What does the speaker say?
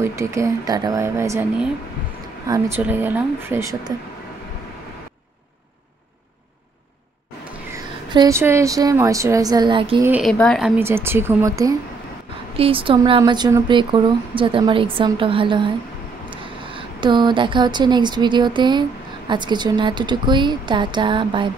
বইটিকে tata bye bye জানিয়ে আমি চলে গেলাম ফ্রেশ হতে। ফ্রেশ হয়ে এসে ময়শ্চারাইজার লাগিয়ে এবার আমি যাচ্ছি ঘুমোতে। প্লিজ তোমরা আমার জন্য প্রে করো যাতে আমার এক্সামটা ভালো হয়। তো দেখা হচ্ছে নেক্সট ভিডিওতে। আজকের জন্য এতটুকুই। Tata, bye.